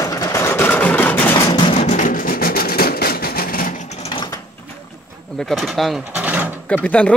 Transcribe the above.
El capitán. Capitán.